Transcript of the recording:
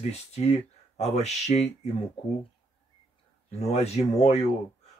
Везти овощей и муку. Ну а зимою.